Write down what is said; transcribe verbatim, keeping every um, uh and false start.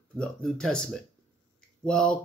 from the New Testament. Well,